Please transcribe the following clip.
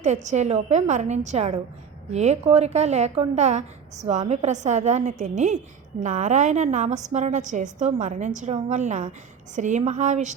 తెచ్చేలోపే మరణించాడు. ఏ కోరిక లేకుండా స్వామి ప్రసాదాన్ని తిని నారాయణ నామస్మరణ చేస్తూ మరణించడం వలన శ్రీ మహావిష్ణు.